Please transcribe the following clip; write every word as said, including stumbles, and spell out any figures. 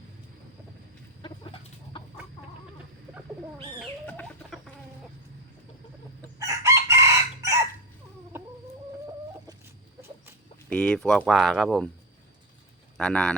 ปีกว่าๆครับผม นานๆ